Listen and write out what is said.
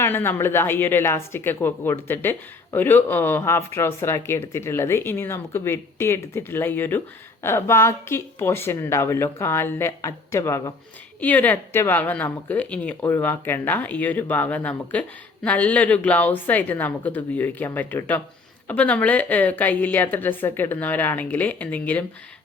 ആണ് നമ്മളിത് ഈ ഒരു എലാസ്റ്റിക് ഒക്കെ കൊടുത്തിട്ട് ഒരു ഹാഫ് ട്രൗസറാക്കി എടുത്തിട്ടുള്ളത്. ഇനി നമുക്ക് വെട്ടിയെടുത്തിട്ടുള്ള ഈ ഒരു ബാക്കി പോർഷൻ ഉണ്ടാവുമല്ലോ, കാലിന്റെ അറ്റഭാഗം, ഈ ഒരു അറ്റഭാഗം നമുക്ക് ഇനി ഒഴിവാക്കേണ്ട. ഈ ഒരു ഭാഗം നമുക്ക് നല്ലൊരു ഗ്ലൗസായിട്ട് നമുക്കിത് ഉപയോഗിക്കാൻ പറ്റും കേട്ടോ. അപ്പോൾ നമ്മൾ കൈയില്ലാത്ത ഡ്രസ്സൊക്കെ ഇടുന്നവരാണെങ്കിൽ എന്തെങ്കിലും